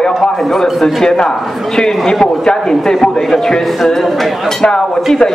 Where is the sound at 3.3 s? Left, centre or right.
Centre.